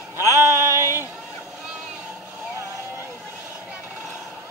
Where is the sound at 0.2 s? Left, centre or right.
Right.